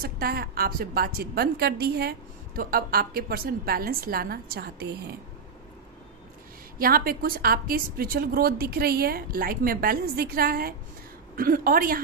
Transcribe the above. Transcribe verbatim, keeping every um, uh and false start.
सकता है आपसे बातचीत बंद कर दी है, तो अब आपके पर्सन बैलेंस लाना चाहते हैं। यहाँ पे कुछ आपकी स्पिरिचुअल ग्रोथ दिख रही है, लाइफ में बैलेंस दिख रहा है और यहाँ।